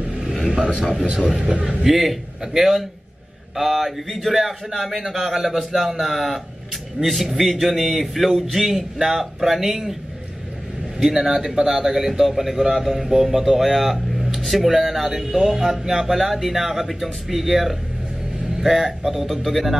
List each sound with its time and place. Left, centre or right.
0.2 s vehicle: centre
0.5 s speech: centre
1.4 s speech: right
1.8 s a man's voice: centre
11.1 s a man's voice: centre